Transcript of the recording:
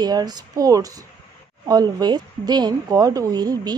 Their sports always, then God will be.